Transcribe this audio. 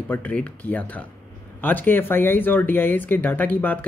पर ट्रेड किया था। आज के FIIs और DIIs के डाटा की बात।